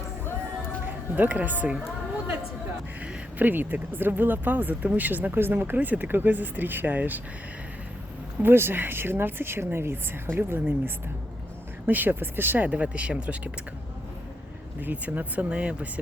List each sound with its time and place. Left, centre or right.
0.9 s speech: right
3.0 s speech: right
8.4 s speech: right; by 13.5 s centre
14.8 s speech: right